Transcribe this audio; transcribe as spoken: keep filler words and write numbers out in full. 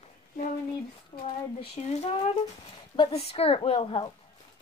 Now we need to slide the shoes on, but the skirt will help.